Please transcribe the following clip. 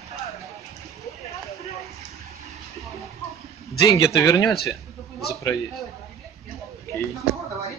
Деньги-то вернете за проезд? Окей.